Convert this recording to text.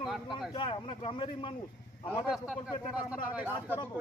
চাই, আমরা গ্রামেরই মানুষ, আমাদের প্রকল্পের টাকা আমরা আগে কাজ করাবো।